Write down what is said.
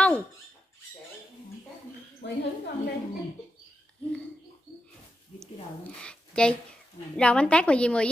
Không? Mười hứng con đây. Chị, đầu bánh tét mà gì mười.